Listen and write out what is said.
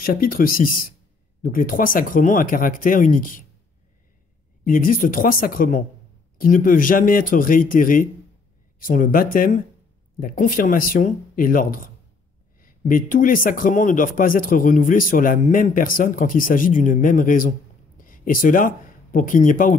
Chapitre 6. Donc les trois sacrements à caractère unique. Il existe trois sacrements qui ne peuvent jamais être réitérés, qui sont le baptême, la confirmation et l'ordre. Mais tous les sacrements ne doivent pas être renouvelés sur la même personne quand il s'agit d'une même raison. Et cela pour qu'il n'y ait pas